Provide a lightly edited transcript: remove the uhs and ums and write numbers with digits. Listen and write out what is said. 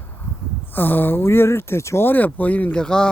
우리 어릴 때 조아려 보이는 데가.